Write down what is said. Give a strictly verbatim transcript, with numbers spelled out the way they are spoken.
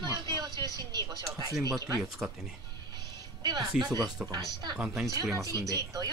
まあ、発電バッテリーを使ってね、水素ガスとかも簡単に作れますんで。